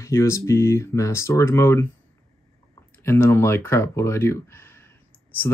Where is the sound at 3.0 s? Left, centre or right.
Centre.